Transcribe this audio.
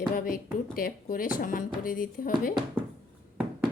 এভাবে একটু ট্যাপ করে সমান করে দিতে হবে।